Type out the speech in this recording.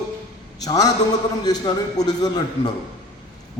చాలా దొంగతనం చేసినారని పోలీసులు అంటున్నారు.